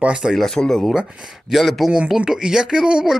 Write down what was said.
pasta y la soldadura, ya le pongo un punto y ya quedó.